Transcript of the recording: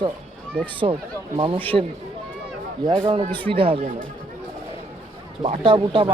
দেখছো মানুষের ইয়ার কারণে কিছুই দেখা যায় না। বাটা বুটা।